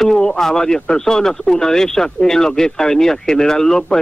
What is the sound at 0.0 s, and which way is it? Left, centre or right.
Speech, centre.